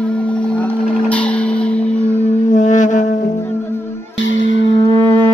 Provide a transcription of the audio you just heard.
(no speech)